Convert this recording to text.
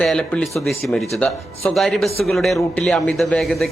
തേലപ്പള്ളി സ്വദേശി മരിച്ചത്. സ്വകാര്യ ബസ്സുകളുടെ റൂട്ടിലെ അമിത വേഗത.